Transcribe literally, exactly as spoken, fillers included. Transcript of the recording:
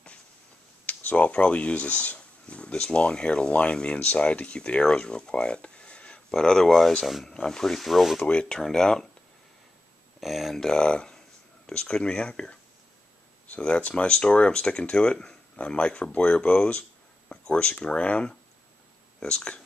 So I'll probably use this, this long hair to line the inside to keep the arrows real quiet. But otherwise, I'm, I'm pretty thrilled with the way it turned out, and uh, just couldn't be happier. So that's my story. I'm sticking to it. I'm Mike for Boyer Bows, my Corsican Ram. This